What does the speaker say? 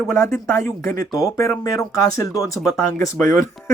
Wala din tayong ganito, pero merong castle doon sa Batangas ba yun?